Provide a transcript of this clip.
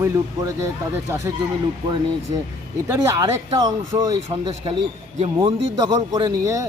লুট করেছে, তাদের চাষের জমি লুট করে নিয়েছে। এটারই আরেকটা অংশ এই সন্দেশখালী, যে মন্দির দখল করে নিয়ে।